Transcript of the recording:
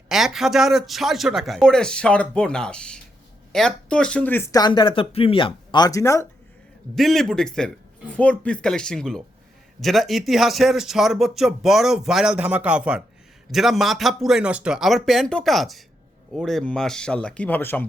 1600 টাকায়। ওরে সর্বনাশ, এত সুন্দর স্ট্যান্ডার্ড, এত প্রিমিয়াম অরিজিনাল দিল্লি বুটিক্সের 4 পিস কালেকশনগুলো, যেটা ইতিহাসের সর্বোচ্চ বড় ভাইরাল ধামাকা অফার, যেটা মাথা পুরাই নষ্ট। আবার প্যান্টও কাজ। ওরে মাশাল্লাহ, কিভাবে সম্ভব?